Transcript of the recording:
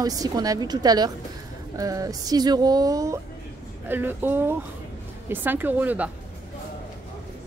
Aussi qu'on a vu tout à l'heure. 6 € le haut et 5 € le bas.